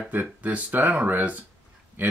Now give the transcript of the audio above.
That this Stynylrez